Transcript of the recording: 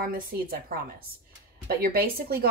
Harm the seeds, I promise. But you're basically